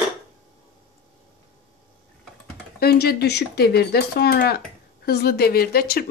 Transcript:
Önce düşük devirde, sonra hızlı devirde çırpmaya.